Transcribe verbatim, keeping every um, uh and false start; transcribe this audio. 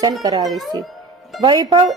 કરાવે છે. વૈભવ.